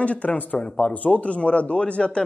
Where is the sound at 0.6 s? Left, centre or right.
Left.